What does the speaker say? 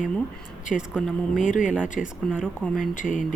మేము చేసుకున్నాము. మీరు ఎలా చేసుకున్నారో కామెంట్ చేయండి.